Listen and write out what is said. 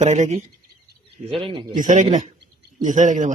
करायला की? दिसायला की नाही? दिसायला की नाही? दिसायला की नाही?